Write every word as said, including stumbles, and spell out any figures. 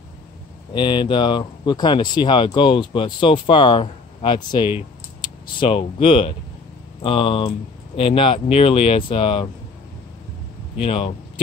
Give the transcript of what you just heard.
And uh, we'll kind of see how it goes. But so far, I'd say so good. Um, and not nearly as, uh, you know,